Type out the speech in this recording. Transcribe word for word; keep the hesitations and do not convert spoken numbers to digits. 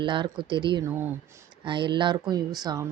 எல்லாருக்கும் தெரியணும், எல்லாருக்கும் யூஸ் ஆகணும்.